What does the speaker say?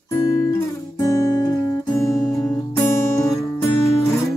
(no speech)